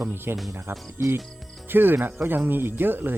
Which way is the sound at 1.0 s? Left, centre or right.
Right.